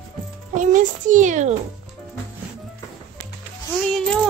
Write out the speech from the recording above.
I missed you. What are you doing?